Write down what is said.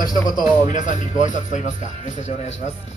一言皆さんにご挨拶といいますか、メッセージお願いします。